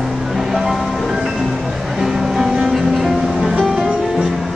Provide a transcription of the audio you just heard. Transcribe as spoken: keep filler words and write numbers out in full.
(no speech)